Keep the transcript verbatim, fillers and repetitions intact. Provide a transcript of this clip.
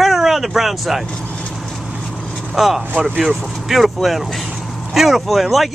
Turn it around the brown side. Oh, what a beautiful, beautiful animal. Beautiful animal. Like